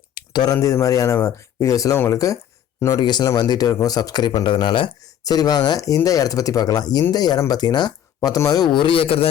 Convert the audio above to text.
தொடர்ந்து இது மாதிரியான வீடியோஸ்லாம் உங்களுக்கு நோட்டிஃபிகேஷன்லாம் வந்துகிட்டே இருக்கும் சப்ஸ்கிரைப் பண்ணுறதுனால. சரி வாங்க இந்த இடத்த பற்றி பார்க்கலாம். இந்த இடம் பார்த்தீங்கன்னா மொத்தமாகவே 1 ஏக்கர் தான்.